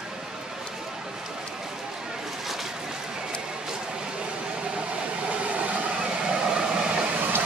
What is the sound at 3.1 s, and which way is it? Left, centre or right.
Vehicle, centre.